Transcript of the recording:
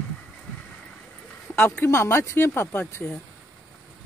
आपकी मामा अच्छी हैं, पापा अच्छे हैं?